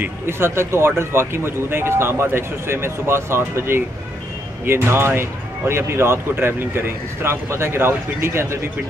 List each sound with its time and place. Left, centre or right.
0.0 s speech: right